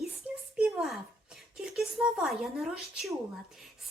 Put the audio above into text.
Пісню співав, тільки слова я не розчула.